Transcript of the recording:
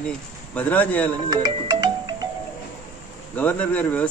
బదనాం చేయాలని మీరు అనుకుంటున్నారు. గవర్నర్ గారి వ్యవస్థ.